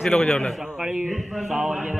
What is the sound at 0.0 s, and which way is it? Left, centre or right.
Speech, left.